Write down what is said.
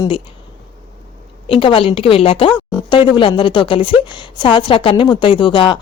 ఇంకా వాళ్ళ ఇంటికి వెళ్ళాక ముత్తైదువులందరితో కలిసి సహస్ర కన్నె ముత్తైదువుగా.